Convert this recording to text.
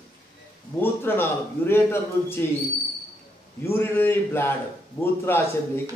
మూత్రనాళం ureter నుంచి urinary bladder మూత్రాశయంలోకి.